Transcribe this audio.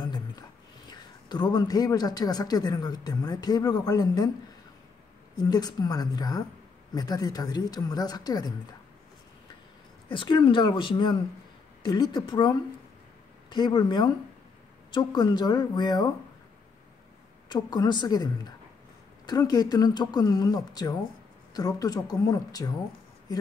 됩니다. drop은 테이블 자체가 삭제되는 거기 때문에 테이블과 관련된 인덱스뿐만 아니라 메타데이터들이 전부 다 삭제가 됩니다. SQL 문장을 보시면 delete from 테이블명 조건절 where 조건을 쓰게 됩니다. truncate는 조건문 없죠. drop도 조건문 없죠.